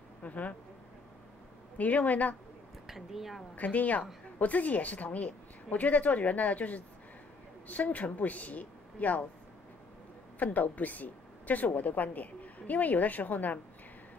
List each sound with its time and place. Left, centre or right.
0.2 s a woman's voice: left
1.8 s a woman's voice: left
2.9 s speech: centre
3.5 s a woman's voice: left
10.4 s a woman's voice: left